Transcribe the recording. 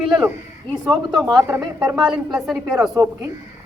పిల్లలు ఈ సోపుతో మాత్రమే, పెర్మాలిన్ ప్లస్ అని పేరు ఆ సోపుకి.